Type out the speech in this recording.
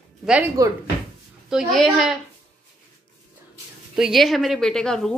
Very good. तो ये है मेरे बेटे का रूम।